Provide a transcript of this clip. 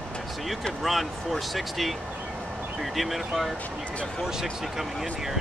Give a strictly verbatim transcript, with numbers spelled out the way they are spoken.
So you could run four sixty through your dehumidifier, and you could have four sixty coming in here.